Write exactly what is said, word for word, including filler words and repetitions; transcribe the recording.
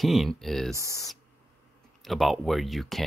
Is about where you can.